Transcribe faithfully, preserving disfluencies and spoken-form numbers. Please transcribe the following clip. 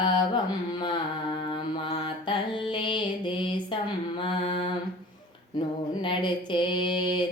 రావమ్మ మా తల్లి దేశమ్మ, నువ్వు నడిచే.